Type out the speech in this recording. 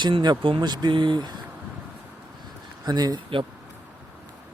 Için yapılmış bir hani.